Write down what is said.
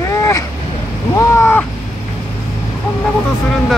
うわー、こんなことするんだ。